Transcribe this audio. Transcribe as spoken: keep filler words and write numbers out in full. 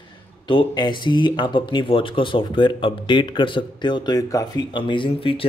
तो ऐसे ही आप अपनी वॉच का सॉफ्टवेयर अपडेट कर सकते हो। तो ये काफ़ी अमेजिंग फीचर।